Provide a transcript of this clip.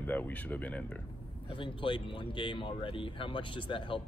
That we should have been in there. Having played one game already, how much does that help